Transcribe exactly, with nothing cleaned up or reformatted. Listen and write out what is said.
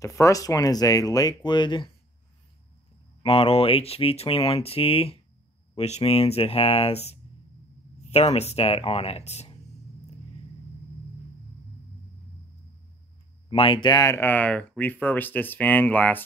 The first one is a Lakewood model H V twenty-one T, which means it has thermostat on it. My dad uh, refurbished this fan last